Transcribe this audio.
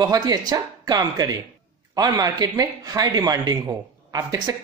बहुत ही अच्छा काम करे और मार्केट में हाई डिमांडिंग हो। आप देख सकते।